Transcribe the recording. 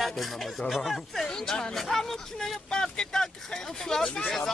Ինչ անեմ։ Խանութները պարտքի տակ խեղդված։